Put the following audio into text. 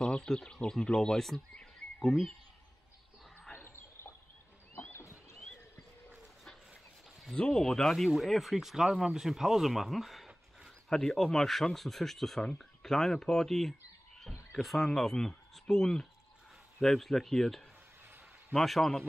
Verhaftet auf dem blau-weißen Gummi. So, da die UA-Freaks gerade mal ein bisschen Pause machen, hatte ich auch mal Chancen, Fisch zu fangen. Kleine Porty, gefangen auf dem Spoon, selbst lackiert. Mal schauen, ob